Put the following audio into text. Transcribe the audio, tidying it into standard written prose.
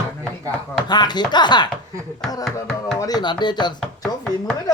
หากเหก้า นี่นะ เดี๋ยวจะโชว์ฝีมือเน